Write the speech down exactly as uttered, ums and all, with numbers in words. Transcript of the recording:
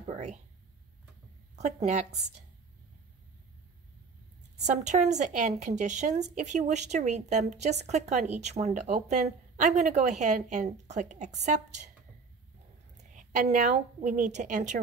Library. Click Next. Some terms and conditions. If you wish to read them, just click on each one to open. I'm going to go ahead and click Accept. And now we need to enter.